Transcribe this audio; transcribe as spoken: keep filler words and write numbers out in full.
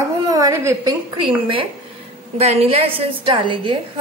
अब हम हमारे व्हिपिंग क्रीम में वैनिला एसेंस डालेंगे।